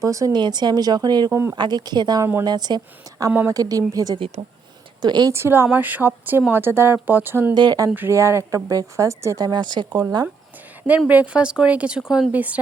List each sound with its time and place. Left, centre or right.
0.0 s speech: right
0.3 s a woman's voice: right
1.3 s speech: right
1.5 s a woman's voice: right
5.0 s a woman's voice: right
5.3 s speech: right
7.5 s a woman's voice: right
8.1 s speech: right
9.5 s a woman's voice: right
11.1 s speech: centre
12.3 s speech: centre